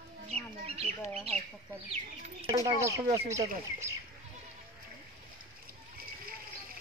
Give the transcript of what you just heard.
খুবই অসুবিধা।